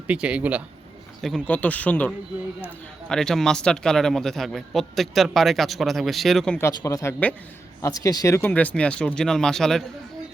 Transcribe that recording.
পিকে এগুলা দেখুন কত সুন্দর। আর এটা মাস্টার্ড কালারের মধ্যে থাকবে, প্রত্যেকটার পারে কাজ করা থাকবে, সেরকম কাজ করা থাকবে। আজকে সেরকম ড্রেস নিয়ে আসছে অরিজিনাল মাশালের।